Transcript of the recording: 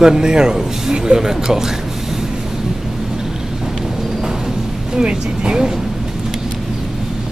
Habanero, we're gonna call him. Who is it you?